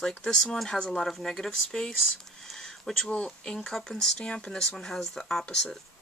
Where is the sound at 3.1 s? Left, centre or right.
Left.